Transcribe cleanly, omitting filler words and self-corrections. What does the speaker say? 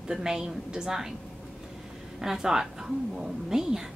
the main design. And I thought, oh, well, man.